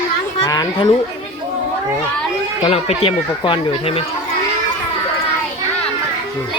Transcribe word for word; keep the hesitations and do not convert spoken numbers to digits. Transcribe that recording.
ฐานทะลุ โอ้กำลังไปเตรียมอุปกรณ์อยู่ใช่ไหม อืม